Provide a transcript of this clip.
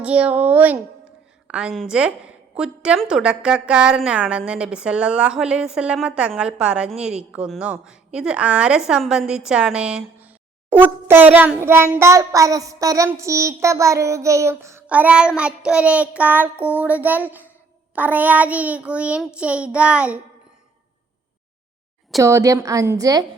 റാജിഊൻ. 5. കുറ്റം തുടക്കക്കാരനാണെന്ന് നബി സല്ലല്ലാഹു അലൈഹി വസല്ലമ തങ്ങൾ പറഞ്ഞിരിക്കുന്നു. ഇത് ആരെ സംബന്ധിച്ചാണ്? ഉത്തരം: രണ്ടാൾ പരസ്പരം ചീത്ത പറയുകയും ഒരാൾ മറ്റവനേക്കാൾ കൂടുതൽ പറയാതിരിക്കുകയും ചെയ്താൽ. ചോദ്യം 5.